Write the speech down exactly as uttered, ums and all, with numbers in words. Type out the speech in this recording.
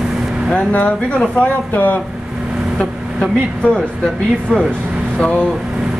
And uh, we're gonna fry up the, the the meat first, the beef first. So.